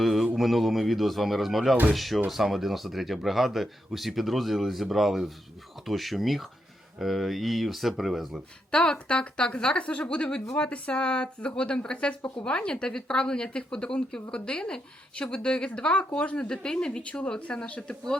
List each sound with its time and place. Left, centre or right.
0.0 s mantra: centre
0.3 s speech: centre
8.7 s speech: left
16.5 s speech: left